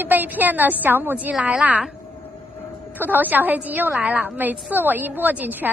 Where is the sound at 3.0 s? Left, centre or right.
Centre.